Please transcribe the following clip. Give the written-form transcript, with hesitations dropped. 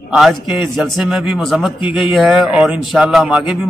आज के इस जलसे में भी मजम्मत की गई है और इंशाअल्लाह हम आगे भी।